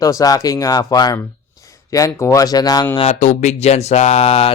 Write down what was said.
Sa aking farm. Yan, kuha siya ng tubig dyan sa